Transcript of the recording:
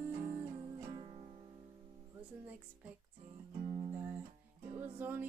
Wasn't expecting that. It was only.